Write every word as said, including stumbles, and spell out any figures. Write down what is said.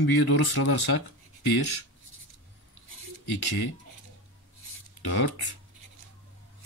Büyüğe doğru sıralarsak bir, iki, dört,